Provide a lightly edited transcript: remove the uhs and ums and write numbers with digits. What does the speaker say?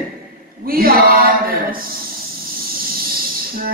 We are the.